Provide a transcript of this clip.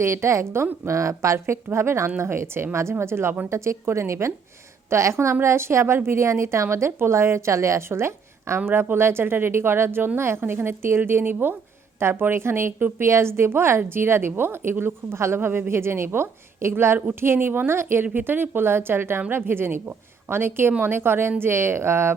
এটা একদম পারফেক্টভাবে রান্না হয়েছে। মাঝে মাঝে লবণটা চেক করে নেবেন। তো এখন আমরা আসি আবার বিরিয়ানিতে আমাদের পোলাওয়ের চালে। আসলে আমরা পোলাওয়ের চালটা রেডি করার জন্য এখন এখানে তেল দিয়ে নিব, তারপর এখানে একটু পেঁয়াজ দেব আর জিরা দেব। এগুলো খুব ভালোভাবে ভেজে নিব, এগুলো আর উঠিয়ে নিব না, এর ভিতরে পোলাওয়ের চালটা আমরা ভেজে নিব। অনেকে মনে করেন যে